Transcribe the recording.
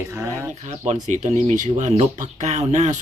ครับนะครับบอนสีต้นนี้มีชื่อว่านพเก้าหน้า